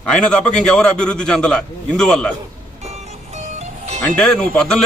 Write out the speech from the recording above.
ఆయన తప్పక ఇంకెవరు అభివృద్ధి చెందల ఇందువల్ల. అంటే నువ్వు పొద్దున్న.